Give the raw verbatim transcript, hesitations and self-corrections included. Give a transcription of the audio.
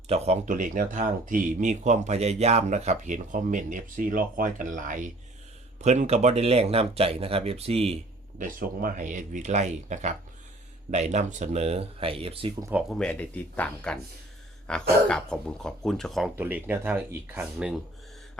เจ้าของตัวเลขแนวทางที่มีความพยายามนะครับ เห็นคอมเมนต์ FC รอคอยกันหลาย เพิ่นก็บ่ได้แรงน้ำใจนะครับ FC ได้ส่งมาให้เอ็ดวิไลนะครับ ได้นำเสนอให้ FC คุณพ่อคุณแม่ได้ติดตามกัน อาขอกราบขอบคุณขอบคุณเจ้าของตัวเลขแนวทางอีกครั้งหนึ่ง